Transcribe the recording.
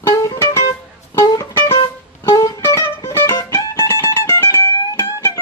(no speech)